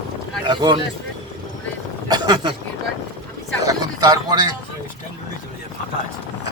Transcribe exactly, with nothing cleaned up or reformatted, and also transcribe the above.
এখন এখন তারপরে।